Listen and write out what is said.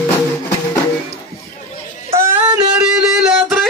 أنا ريلي لا.